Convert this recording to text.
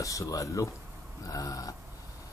አስባለሁ።